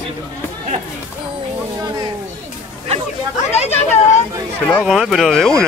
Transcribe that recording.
Se lo va a comer, pero de una.